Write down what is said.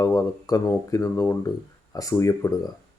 അതൊക്കെ നോക്കി നിന്നുകൊണ്ട് അസൂയപ്പെടുക.